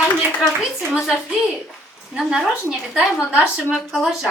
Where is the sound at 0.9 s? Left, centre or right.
Centre.